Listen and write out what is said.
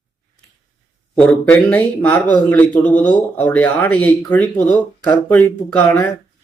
ஒரு பெண்ணை மார்பகங்களை தொடுவதோ அவருடைய ஆடையை கிழிப்பதோ கற்பழிப்புக்கான